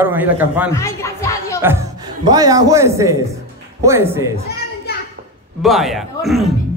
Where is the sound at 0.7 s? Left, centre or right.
Centre.